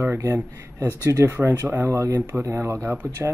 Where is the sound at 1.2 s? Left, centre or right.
Right.